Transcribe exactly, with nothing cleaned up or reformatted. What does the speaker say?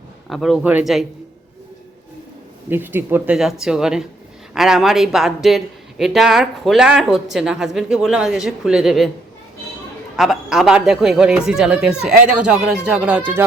আবার ও ঘরে যাই, লিপস্টিক পরতে যাচ্ছে ও ঘরে। আর আমার এই বার্থডের এটা আর খোলা আর হচ্ছে না, হাজব্যান্ডকে বললাম আজকে এসে খুলে দেবে। আবার আবার দেখো এ ঘরে এসি চালাতে এসছে। এই দেখো ঝগড়া হচ্ছে, ঝগড়া হচ্ছে।